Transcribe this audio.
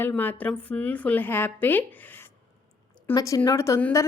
మాత్రం full full happy. మా చిన్నోడు తొందర.